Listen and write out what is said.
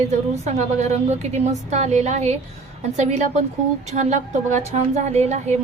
जरूर सांगा. बघा रंग किती मस्त आलेला आहे आणि चवीला पण खूप छान लागतो. बघा छान झालेला आहे.